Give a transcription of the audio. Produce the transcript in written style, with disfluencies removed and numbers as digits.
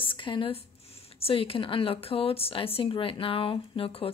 Kind of. So you can unlock codes. I think right now no codes.